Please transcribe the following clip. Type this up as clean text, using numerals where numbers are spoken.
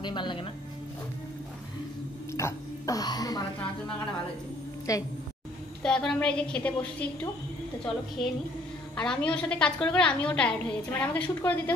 ভালো লাগে না। ভালো চানাচুর মাখাটা ভালো হয়েছে। তাই তো এখন আমরা এই যে খেতে বসছি একটু, তো চলো খেয়ে নিই। আর আমি ওর সাথে কাজ করে করে আমিও টায়ার্ড হয়ে গেছি, মানে আমাকে শ্যুট করে দিতে।